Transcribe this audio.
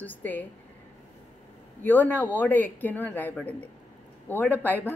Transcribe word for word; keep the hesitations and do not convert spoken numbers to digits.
చూస్తే యోనా ఓడ ఎక్కెను అని రాయబడింది. ఓడ పైభాగం.